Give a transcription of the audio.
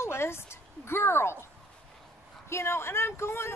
Tallest girl. You know, and I'm going,